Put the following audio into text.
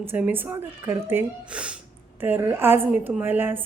तुमचं मी स्वागत करते. तर आज मी तुम्हाला.